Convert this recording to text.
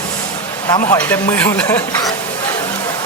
น้ำหอยเต็มมือเลย